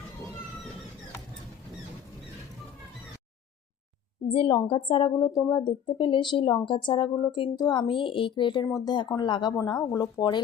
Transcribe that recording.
যে লঙ্কার চারাগুলো তোমরা দেখতে পেলে সেই লঙ্কার চারাগুলো কিন্তু আমি এই ক্রেটের মধ্যে এখন লাগাবো না, ওগুলো পরে।